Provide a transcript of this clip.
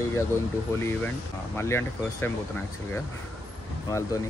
We are going to Holi event. మళ్ళీ అంటే first time పోతున్నా యాక్చువల్గా వాళ్ళతోని.